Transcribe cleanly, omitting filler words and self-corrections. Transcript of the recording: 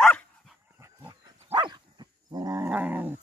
(no speech)